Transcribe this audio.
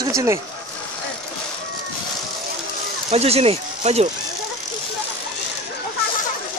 Ke sini. Maju sini, maju.